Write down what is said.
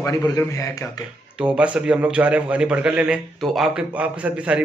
अफगानी burger में है क्या क्या। तो बस अभी हम लोग जा रहे हैं अफगानी बर्गर लेने, तो आपके साथ भी सारी।